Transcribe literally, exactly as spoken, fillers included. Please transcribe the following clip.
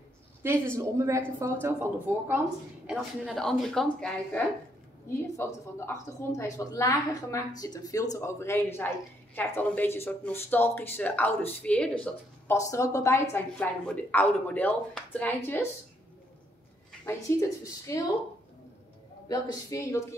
Dit is een onbewerkte foto van de voorkant. En als we nu naar de andere kant kijken, hier een foto van de achtergrond. Hij is wat lager gemaakt, er zit een filter overheen, dus hij krijgt al een beetje een soort nostalgische oude sfeer. Dus dat past er ook wel bij. Het zijn kleine oude modeltreintjes. Maar je ziet het verschil, welke sfeer je wilt.